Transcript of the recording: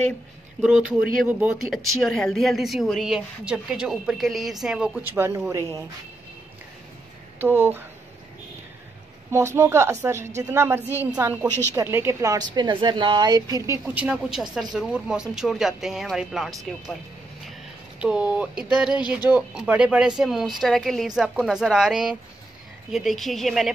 Growth हो रही है वो बहुत ही अच्छी और हेल्दी हेल्दी सी हो रही है, जबकि जो ऊपर के लीव्स हैं वो कुछ बर्न हो रहे हैं। तो मौसमों का असर जितना मर्ज़ी इंसान कोशिश कर ले कि प्लांट्स पे नज़र ना आए, फिर भी कुछ ना कुछ असर ज़रूर मौसम छोड़ जाते हैं हमारे प्लांट्स के ऊपर। तो इधर ये जो बड़े बड़े से मोन्स्टेरा के लीव्स आपको नज़र आ रहे हैं, ये देखिए, ये मैंने।